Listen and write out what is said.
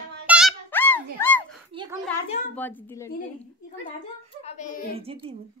ये कम डाल दो। बहुत जिद्दी लड़की है। ये कम डाल दो। नहीं जिद्दी।